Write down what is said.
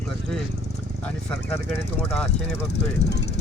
करतोय आणि सरकारकडे तो मोठा आशेने बघतोय.